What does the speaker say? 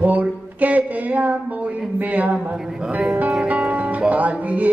Porque te amo y me amas.